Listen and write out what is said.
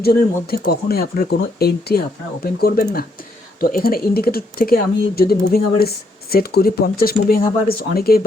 জোনের মধ্যে কখনোই আপনার কোনো এন্ট্রি আপনারা ওপেন করবেন না। তো এখানে ইন্ডিকেটর থেকে আমি যদি moving average set করি, 50 মুভিং অ্যাভারেজ অনেকেই।